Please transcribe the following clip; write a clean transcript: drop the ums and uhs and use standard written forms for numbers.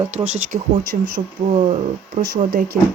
Трошечки хочемо, щоб пройшло декілька.